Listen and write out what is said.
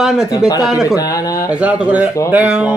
Tibetana, esatto, con le.